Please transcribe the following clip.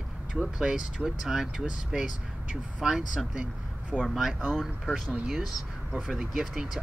to a place, to a time, to a space, to find something for my own personal use or for the gifting to